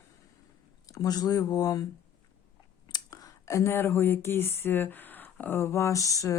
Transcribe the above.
Можливо, енерго якийсь ваш.